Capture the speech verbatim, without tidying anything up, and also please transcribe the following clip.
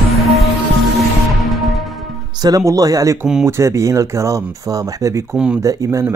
سلام الله عليكم متابعينا الكرام، فمرحبا بكم دائما.